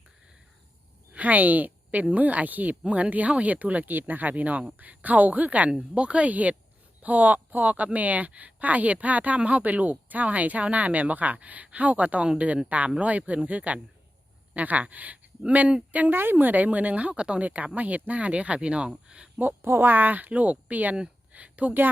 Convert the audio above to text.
ให้เป็นมืออาชีพเหมือนที่เฮาเฮ็ดธุรกิจนะคะ พี่น้อง เขาคือกันบ่เคยเฮ็ด พ่อกับแม่พาเฮ็ดพาทำ เฮาเป็นลูกชาวไร่ชาวนาแม่นบ่ค่ะ เฮาก็ต้องเดินตามรอยเพิ่นคือกันนะคะ แม่นจั่งใดมื้อใดมื้อหนึ่งเฮาก็ต้องได้กลับมาเฮ็ดนาเด้ค่ะ พี่น้อง เพราะว่าโลกเปลี่ยนทุกอย่าง